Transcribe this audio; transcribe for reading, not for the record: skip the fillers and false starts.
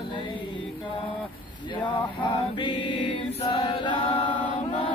या हबीब सलाम।